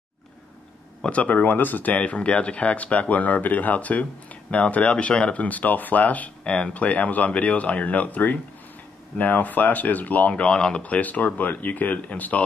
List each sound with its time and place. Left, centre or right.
1.0 s speech: left